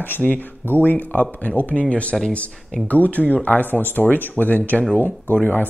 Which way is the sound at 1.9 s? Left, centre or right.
Left.